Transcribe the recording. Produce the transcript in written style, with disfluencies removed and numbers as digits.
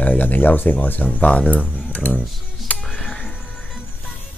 人哋休息，我上班啦。嗯。